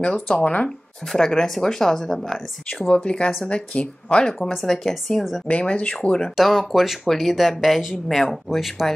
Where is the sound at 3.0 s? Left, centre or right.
Left.